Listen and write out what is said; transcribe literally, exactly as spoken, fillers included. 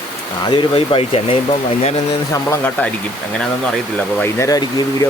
ആദ്യം ഒരു പൈപ്പ് അഴിച്ച് എന്നെ ഇപ്പം വൈകുന്നേരം നിന്ന് ശമ്പളം കട്ടായിരിക്കും, എങ്ങനെയാണെന്നൊന്നും അറിയത്തില്ല. അപ്പോൾ വൈകുന്നേരം ആയിരിക്കും ഈ വീഡിയോ.